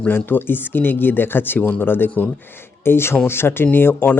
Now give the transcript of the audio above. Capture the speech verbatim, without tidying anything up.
তো স্ক্রিনে গিয়ে দেখাচ্ছি বন্ধুরা, দেখুন এই সমস্যাটি নিয়ে অনেক।